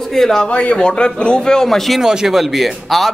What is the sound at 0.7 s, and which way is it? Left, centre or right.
Speech, left.